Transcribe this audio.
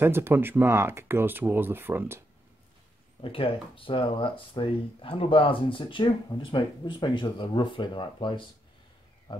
Centre punch mark goes towards the front. Okay, so that's the handlebars in situ. We're just making sure that they're roughly in the right place. And